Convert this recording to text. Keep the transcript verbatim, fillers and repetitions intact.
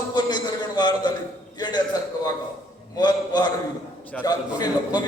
पण नाही दरगड महाराजांनी येड्यासारखं वागावं. मन वारवी चातुरी.